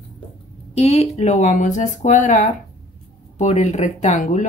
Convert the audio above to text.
Y lo vamos a escuadrar por el rectángulo.